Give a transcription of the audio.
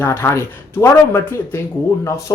ရထားတယ်။သူကတော့မက်ဒရစ်အသင်းကိုနောက်ဆုံ